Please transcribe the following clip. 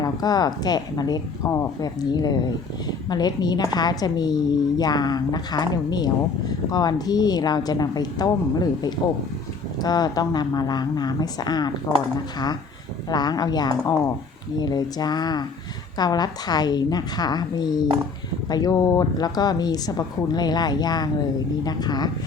เราก็แกะเมล็ดออกแบบนี้เลย เมล็ดนี้นะคะจะมียางนะคะเหนียวๆก่อนที่เราจะนำไปต้มหรือไปอบ ก็ต้องนำมาล้างน้ำให้สะอาดก่อนนะคะ ล้างเอายางออกนี่เลยจ้า เกาลัดไทยนะคะ มี ประโยชน์แล้วก็มีสรรพคุณหลาย ๆ อย่างเลยนี่นะคะ